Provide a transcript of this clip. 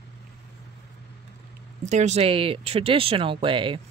There's a traditional way.